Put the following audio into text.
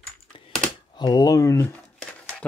A lone